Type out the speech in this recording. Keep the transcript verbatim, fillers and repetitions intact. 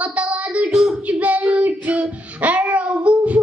Каталарды жууп жиберүүчү.